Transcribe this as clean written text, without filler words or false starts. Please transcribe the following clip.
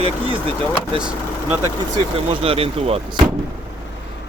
Як їздить, але десь на такі цифри можна орієнтуватися.